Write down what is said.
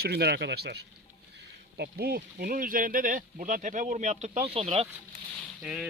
Sürgünler arkadaşlar. Bak bunun üzerinde de buradan tepe vurumu yaptıktan sonra.